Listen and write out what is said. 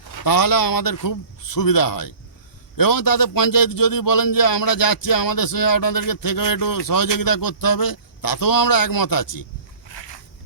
তাহলে আমাদের খুব সুবিধা হয়। এবং তাদের পঞ্চায়েত যদি বলেন যে আমরা যাচ্ছি, আমাদের সঙ্গে আপনাদেরকে থেকেও একটু সহযোগিতা করতে হবে, তাতেও আমরা একমত আছি।